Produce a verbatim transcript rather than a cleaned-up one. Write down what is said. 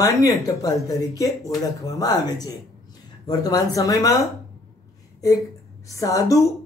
માન્ય ટપાલ તરીકે ઓળખવામાં આવે છે. વર્તમાન સમયમાં એક સાદું.